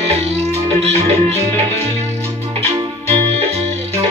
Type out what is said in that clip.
(no speech)